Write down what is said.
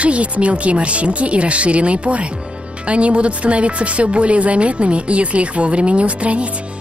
Есть мелкие морщинки и расширенные поры. Они будут становиться все более заметными, если их вовремя не устранить.